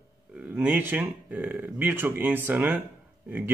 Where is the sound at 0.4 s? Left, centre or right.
Right.